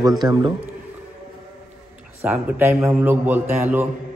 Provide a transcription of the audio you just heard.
बोलते हैं हम लोग? शाम के टाइम में हम लोग बोलते हैं हेलो।